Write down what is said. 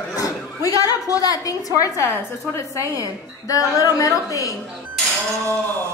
We gotta pull that thing towards us. That's what it's saying. The little metal thing. Oh.